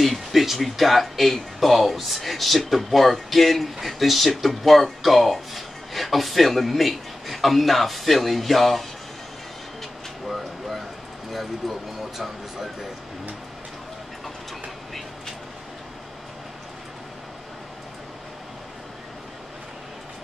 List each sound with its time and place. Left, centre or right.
0.0 s speech: centre
10.2 s a sound: centre
11.3 s speech: centre